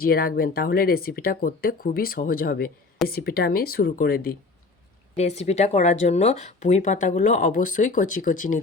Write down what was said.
রাখবেন, তাহলে রেসিপিটা করতে খুবই সহজ হবে। রেসিপিটা আমি শুরু করে দিই। রেসিপিটা করার জন্য পুঁই পাতাগুলো অবশ্যই কচি কচি নিতে।